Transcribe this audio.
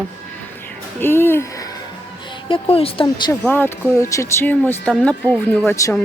І якоюсь там чи ваткою, чи чимось там наповнювачем.